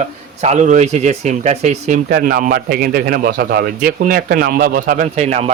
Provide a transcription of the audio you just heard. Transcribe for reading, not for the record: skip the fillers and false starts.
চালু রয়েছে যে সিমটা, সেই সিমটার নাম্বারটা কিন্তু এখানে বসাতে হবে। যে কোনো একটা নাম্বার বসাবেন, সেই নাম্বার।